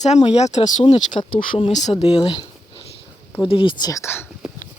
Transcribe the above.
Це моя красунечка, ту, що ми садили. Подивіться, яка.